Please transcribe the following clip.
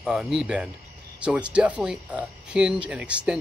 knee bend. So it's definitely a hinge and extension.